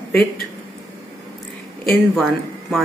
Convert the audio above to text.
Bit in one